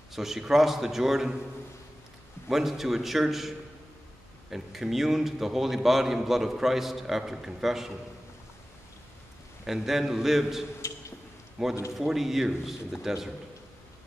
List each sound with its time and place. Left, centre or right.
0.1 s a man's voice: centre
2.5 s a man's voice: centre
9.7 s a man's voice: centre